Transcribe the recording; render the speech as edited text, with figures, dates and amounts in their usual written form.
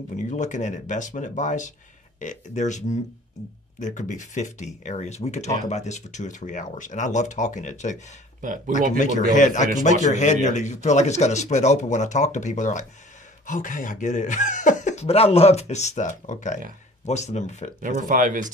When you're looking at investment advice, there could be 50 areas. We could talk about this for 2 or 3 hours, and I love talking it too. But we want people to be able to finish I can make your head watching the video. nearly feel like it's going to split open when I talk to people. They're like, okay, I get it. But I love this stuff. Okay. Yeah. What's the number fifth one? Number 5 is